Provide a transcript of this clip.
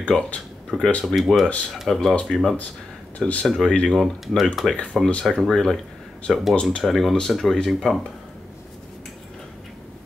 Got progressively worse over the last few months. Turned the central heating on, no click from the second relay, so it wasn't turning on the central heating pump.